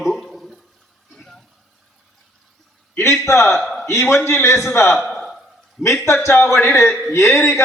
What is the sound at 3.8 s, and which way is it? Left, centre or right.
A man's voice, left.